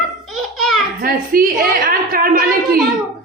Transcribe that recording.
হ্যাঁ, CAR কার মানে কি?